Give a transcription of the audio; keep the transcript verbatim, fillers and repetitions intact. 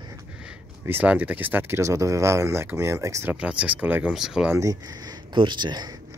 W Islandii takie statki rozładowywałem, na jaką miałem ekstra pracę z kolegą z Holandii. Kurczę.